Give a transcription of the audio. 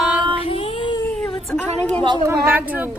Hey, what's up? I'm trying to get into the Welcome back to the